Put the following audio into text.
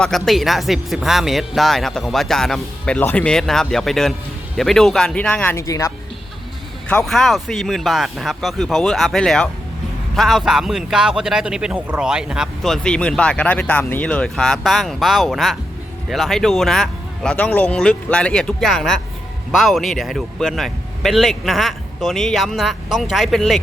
ปกตินะ10 15 เมตรได้นะครับ แต่ของพระอาจารย์นะเป็น100 เมตรนะครับ เดี๋ยวไปเดิน เดี๋ยวไปดูกันที่หน้างานจริงๆนะครับ คร่าวๆ40,000 บาทนะครับ ก็คือ power up ให้แล้ว ถ้าเอา 39,000ก็จะได้ตัวนี้เป็น 600 นะครับ ส่วน 40,000 บาทก็ได้ไปตามนี้เลย ขาตั้งเบ้านะ เดี๋ยวเราให้ดูนะ เราต้องลงลึกรายละเอียดทุกอย่างนะ เบ้านี่เดี๋ยวให้ดูเปื้อนหน่อย เป็นเหล็กนะฮะ ตัวนี้ย้ำนะ ต้องใช้เป็นเหล็ก